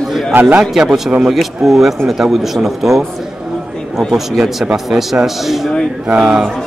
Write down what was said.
αλλά και από τις εφαρμογές που έχουν τα Windows Phone 8, όπως για τις επαφές σας, τα